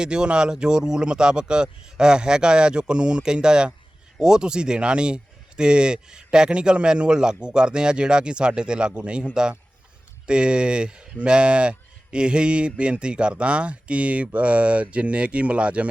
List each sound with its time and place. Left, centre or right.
0.0 s speech: centre